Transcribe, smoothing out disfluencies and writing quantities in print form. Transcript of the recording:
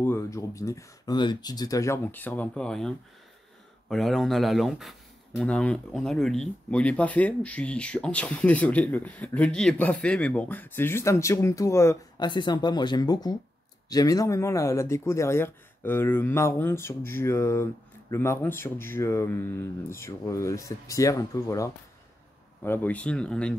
Du robinet. Là, on a des petites étagères, bon, qui servent un peu à rien. Voilà, là, on a la lampe. On a le lit. Bon, il est pas fait. Je suis entièrement désolé. Le lit est pas fait, mais bon. C'est juste un petit room tour assez sympa. Moi, j'aime beaucoup. J'aime énormément la déco derrière. Le marron sur cette pierre un peu, voilà. Voilà, bon, ici, on a une